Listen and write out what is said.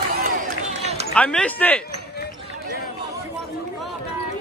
I missed it!